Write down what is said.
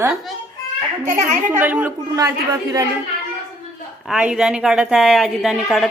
दिसून राहिली म्हणलं कुठून आलती बा फिरायला. आई दाणे काढत आहे, आजी दाणे काढत.